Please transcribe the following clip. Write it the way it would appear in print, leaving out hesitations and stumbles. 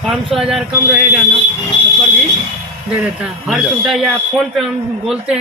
500 हज़ार कम रहेगा ना तो पर भी दे देता है। हर सुविधा या फोन पे हम बोलते हैं।